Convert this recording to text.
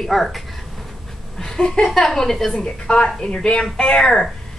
Arc. When it doesn't get caught in your damn hair.